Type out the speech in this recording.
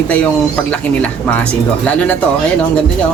Yung paglaki nila mga singko. Lalo na to, ayan oh, ang ganda niya oh.